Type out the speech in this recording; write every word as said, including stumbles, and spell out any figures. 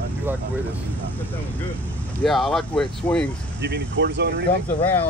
I do like the way this. That one good. Yeah, I like the way it swings. Give you any cortisone or anything? It comes around.